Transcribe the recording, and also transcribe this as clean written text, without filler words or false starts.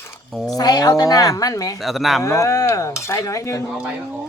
โอ้ ใส่เอาแต่น้ำมันไหม ใส่เอาแต่น้ำเนาะ เออใส่หน่อยนึง เอาใบมันออก